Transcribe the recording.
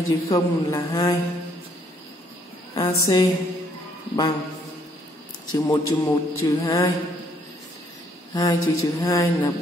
Trừ 0 là 2. AC bằng trừ 1 trừ 1 trừ 2, 2 trừ trừ 2 là.